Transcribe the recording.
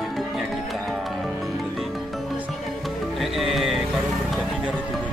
Hidupnya kita. Jadi karo berbagi karo dulur.